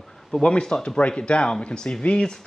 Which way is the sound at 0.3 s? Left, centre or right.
Centre.